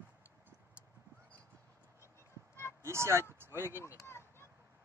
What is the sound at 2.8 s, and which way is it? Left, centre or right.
Speech, right.